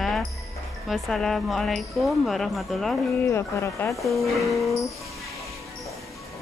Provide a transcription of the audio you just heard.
Wassalamualaikum warahmatullahi wabarakatuh.